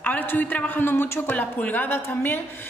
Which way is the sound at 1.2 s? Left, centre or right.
Left.